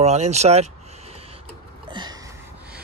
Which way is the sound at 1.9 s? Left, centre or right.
Centre.